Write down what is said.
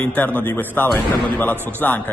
All'interno di quest'aula, all'interno di Palazzo Zanca.